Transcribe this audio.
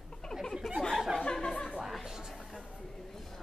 I put the flash off and it flashed.